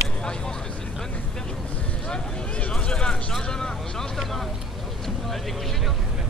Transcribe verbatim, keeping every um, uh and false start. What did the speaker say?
Je pense que c'est une bonne Change de main, change de main, change ta main.